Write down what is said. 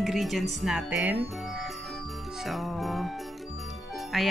Ingredients natin. So, ayan.